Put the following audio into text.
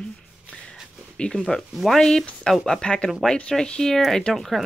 You can put wipes, a packet of wipes right here. I don't currently